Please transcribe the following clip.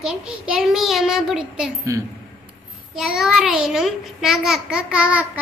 எல்மியமா பிடித்து. எகவரையினும் நகக்க கவக்க.